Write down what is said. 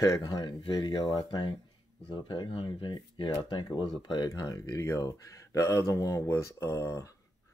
Peg hunting video, I think. Was it a peg hunting video? Yeah, I think it was a peg hunting video. The other one was